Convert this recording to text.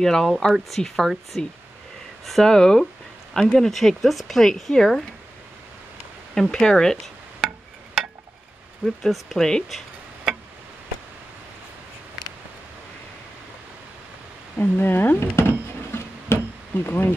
It all artsy fartsy. So I'm going to take this plate here and pair it with this plate. And then I'm going